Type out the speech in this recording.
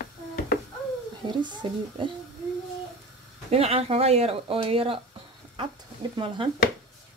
Yaris saliid ah dhinacan xoogaa yar oo yara cad, dhib ma lahan.